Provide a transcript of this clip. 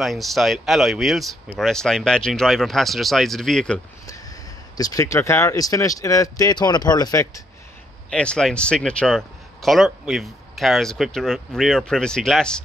S-Line style alloy wheels. We have our S-Line badging driver and passenger sides of the vehicle. This particular car is finished in a Daytona Pearl Effect S-Line signature colour. We've car is equipped with rear privacy glass.